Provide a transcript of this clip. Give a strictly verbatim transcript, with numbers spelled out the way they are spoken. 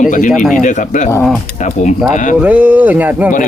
กันอยู่นี่เด้อครับเด้อครับผม สาธุเด้อญาติโยม